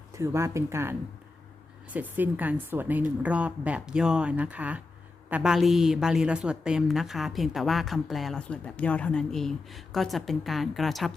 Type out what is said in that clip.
ถือว่าเป็นการเสร็จสิ้นการสวดในหนึ่งรอบแบบย่อนะคะ แต่บาลีเราสวดเต็มนะคะ เพียงแต่ว่าคำแปลเราสวดแบบย่อเท่านั้นเอง ก็จะเป็นการกระชับ